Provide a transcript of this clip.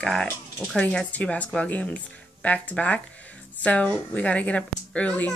Cody has two basketball games back to back, so we gotta get up early.